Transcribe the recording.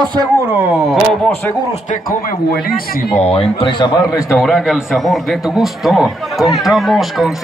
Seguro. Como seguro usted come buenísimo. Empresa Bar Restaurante al sabor de tu gusto. Contamos con